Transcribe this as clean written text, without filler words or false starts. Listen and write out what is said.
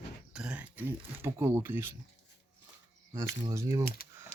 Третій. По колу тріснув. Зараз ми його знімемо.